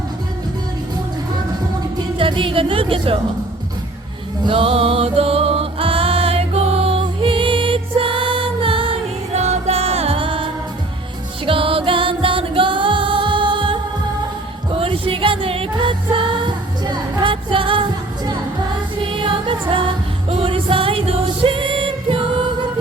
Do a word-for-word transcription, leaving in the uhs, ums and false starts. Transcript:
빈자리가 느껴져. 너도 알고 있잖아. 이러다 식어간다는 걸. 우리 시간을 갖자, 갖자, 쉬어가자. 우리 사이도 쉼표가.